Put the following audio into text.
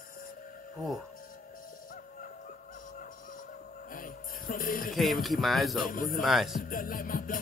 Oh. I can't even keep my eyes open. Look at my eyes.